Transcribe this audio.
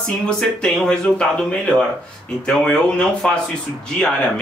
Assim você tem um resultado melhor. Então eu não faço isso diariamente.